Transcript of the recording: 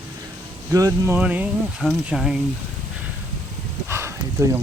Good morning, sunshine. Ito yung